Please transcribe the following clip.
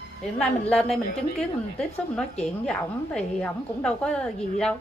Thì hôm nay mình lên đây mình chứng kiến, mình tiếp xúc, mình nói chuyện với ổng thì ổng cũng đâu có gì đâu.